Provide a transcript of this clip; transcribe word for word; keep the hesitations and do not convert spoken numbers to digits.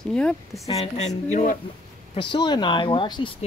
Yep, this is And and you know what? Priscilla and I were actually staying.